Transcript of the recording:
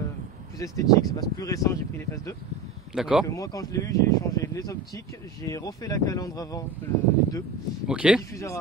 Plus esthétique, ça passe plus récent, j'ai pris les phases 2. D'accord. Donc, moi quand je l'ai eu, j'ai changé les optiques, j'ai refait la calandre avant les deux. Ok. Le diffuseur.